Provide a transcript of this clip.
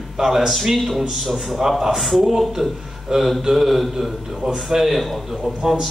Par la suite, on ne se fera pas faute de reprendre.